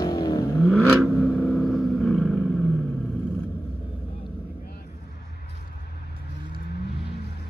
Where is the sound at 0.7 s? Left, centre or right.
Centre.